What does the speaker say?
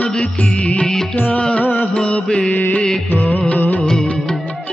কিটা হবে?